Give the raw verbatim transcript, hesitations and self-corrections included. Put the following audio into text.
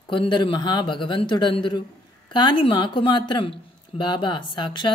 కొందరు మహాభగవంతుడందురు. కాని మాకు మాత్రం బాబా సాక్షాత్.